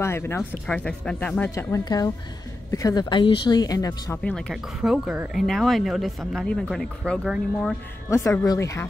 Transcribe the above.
And I was surprised I spent that much at Winco because if I usually end up shopping like at Kroger, and now I notice I'm not even going to Kroger anymore unless I really have